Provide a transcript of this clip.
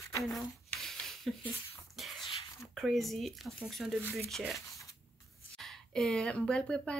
You know. Crazy an fonksyon de budget. E m pral prepare.